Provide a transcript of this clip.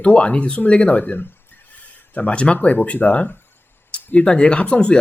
또 아니지. 24개 나와야 되잖아. 자, 마지막 거 해봅시다. 일단 얘가 합성수야.